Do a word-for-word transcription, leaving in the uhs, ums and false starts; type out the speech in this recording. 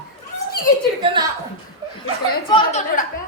മൂക്കി വെച്ചെടുക്കുന്ന. പുറത്തോട്ടൂടാ.